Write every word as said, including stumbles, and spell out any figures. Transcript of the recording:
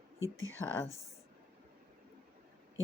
It has.